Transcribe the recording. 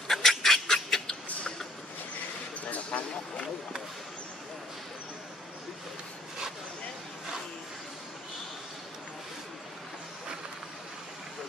នៅតែខាងនោះ។